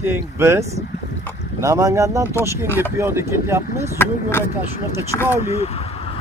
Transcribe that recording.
Biz Namangandan Toshkentga piyoda ketyapmiz. Yo'l yo'lakay shunaqa chiroyli.